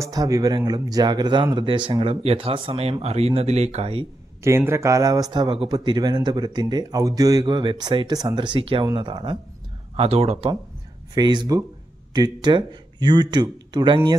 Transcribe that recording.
കാലാവസ്ഥാ വിവരങ്ങളും ജാഗ്രതാ നിർദ്ദേശങ്ങളും യഥാസമയം അറിയുന്നതിലേക്കായി കേന്ദ്ര കാലാവസ്ഥാ വകുപ്പ് തിരുവനന്തപുരത്തിന്റെ ഔദ്യോഗിക വെബ്സൈറ്റ് സന്ദർശിക്കാവുന്നതാണ്. അതോടൊപ്പം ഫേസ്ബുക്ക്, ട്വിറ്റർ, യൂട്യൂബ് തുടങ്ങിയ.